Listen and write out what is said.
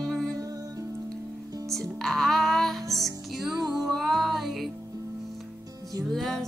To ask you why you left.